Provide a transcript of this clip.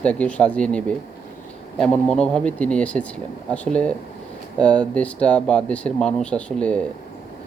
দেশটাকেও সাজিয়ে নেবে, এমন মনোভাবে তিনি এসেছিলেন। আসলে দেশটা বা দেশের মানুষ আসলে।